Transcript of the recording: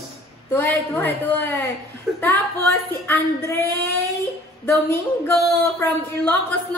Tuway, tuway, tuway. Tapos si Andre Domingo from Ilocos.